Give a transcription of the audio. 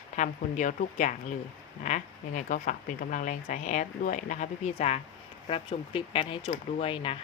ทำคนเดียวทุกอย่างเลยนะ ยังไงก็ฝากเป็นกำลังแรงใจให้แอดด้วยนะคะ พี่ๆจ๋ารับชมคลิปแอดให้จบด้วยนะ